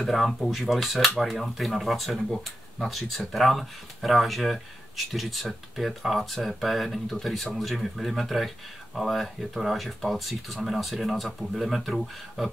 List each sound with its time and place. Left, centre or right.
0.0 s speech: centre